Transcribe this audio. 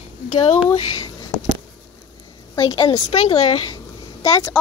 Go, like, in the sprinkler, that's